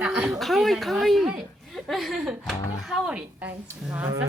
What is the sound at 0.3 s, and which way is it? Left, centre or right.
A woman's voice, centre.